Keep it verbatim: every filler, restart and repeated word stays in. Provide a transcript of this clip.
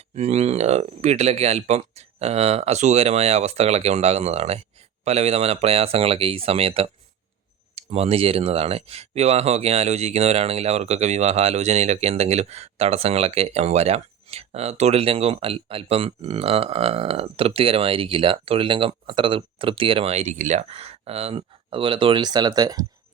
വീട്ടിലൊക്കെ അല്പം അസുഖകരമായ അവസ്ഥകളൊക്കെ ഉണ്ടാകുന്നതാണ്. പലവിധ മനപ്രയാസങ്ങളൊക്കെ ഈ സമയത്ത് വന്നു ചേരുന്നതാണ്. വിവാഹമൊക്കെ ആലോചിക്കുന്നവരാണെങ്കിൽ അവർക്കൊക്കെ വിവാഹാലോചനയിലൊക്കെ എന്തെങ്കിലും തടസ്സങ്ങളൊക്കെ വരാം. തൊഴിൽ രംഗവും അല്പം തൃപ്തികരമായിരിക്കില്ല. തൊഴിൽ രംഗം അത്ര തൃപ്തികരമായിരിക്കില്ല. അതുപോലെ തൊഴിൽ സ്ഥലത്തെ.